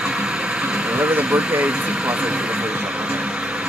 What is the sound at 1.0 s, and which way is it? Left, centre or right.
Vehicle, right.